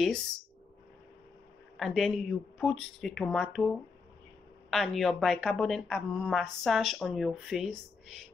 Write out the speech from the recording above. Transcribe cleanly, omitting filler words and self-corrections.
And then you put the tomato and your bicarbonate and massage on your face.